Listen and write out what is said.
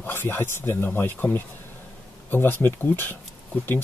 Ach, wie heißt sie denn nochmal? Ich komme nicht. Irgendwas mit gut Ding.